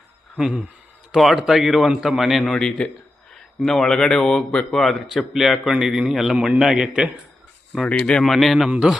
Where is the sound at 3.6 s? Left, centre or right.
Centre.